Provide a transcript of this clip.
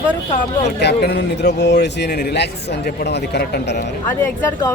ఎవరు కామ్గా ఉండరు. కెప్టెన్ నిద్రపోసి నేను రిలాక్స్ అని చెప్పడం అది కరెక్ట్ అంటారా మరి? అది ఎగ్జాక్ట్.